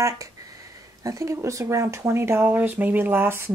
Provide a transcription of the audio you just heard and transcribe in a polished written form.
I think it was around $20 maybe last